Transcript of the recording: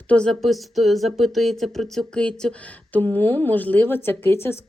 Хто запитується про цю кицю, тому, можливо, ця киця.